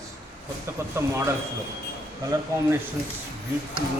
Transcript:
కొత్త కొత్త మోడల్స్లో colour combinations beautiful.